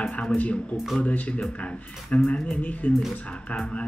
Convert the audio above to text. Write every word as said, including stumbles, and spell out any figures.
ทางบัญชีของ Google ด้วยเช่นเดียวกัน ดังนั้นเนี่ยนี่คือหนึ่งอุตสาหกรรมนะ